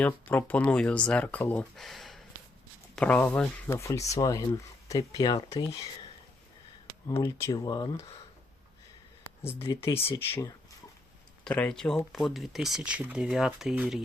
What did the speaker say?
Я пропоную зеркало праве на Volkswagen T5 Multivan з 2003 по 2009 рік.